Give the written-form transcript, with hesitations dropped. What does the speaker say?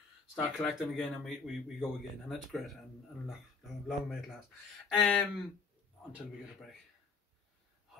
Start collecting again, and we go again, and it's great, and long, long, long may it last. Until we get a break.